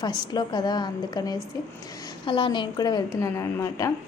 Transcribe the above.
ఫస్ట్లో కదా, అందుకనేసి అలా నేను కూడా వెళ్తున్నాను అనమాట.